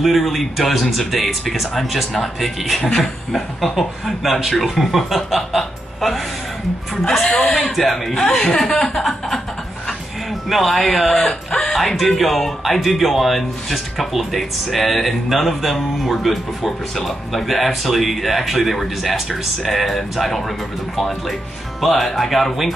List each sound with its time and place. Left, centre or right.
0.0 s speech: centre
10.5 s speech: centre
11.2 s a sound: centre
12.0 s speech: centre
12.8 s speech: centre
21.8 s speech: centre